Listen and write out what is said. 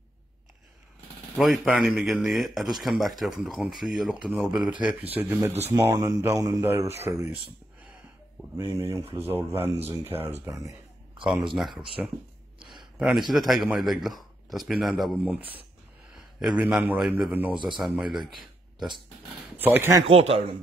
Right, Barney McGinley, I just came back there from the country. I looked at an old bit of a tape you said you made this morning down in the Irish Ferries. With me and my uncle's old vans and cars, Barney. Calling us knackers, yeah? Barney, see the tag on my leg, look? That's been down that one months. Every man where I'm living knows that's on my leg. So I can't go to Ireland.